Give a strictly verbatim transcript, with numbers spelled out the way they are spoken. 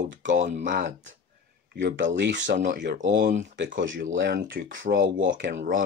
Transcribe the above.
Gone mad. Your beliefs are not your own because you learned to crawl, walk and run.